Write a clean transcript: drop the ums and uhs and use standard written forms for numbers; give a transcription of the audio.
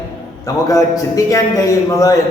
നമുക്ക് ചിന്തിക്കാൻ കഴിയുന്നത്.